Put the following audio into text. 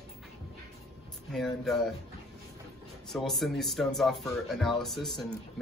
And so we'll send these stones off for analysis and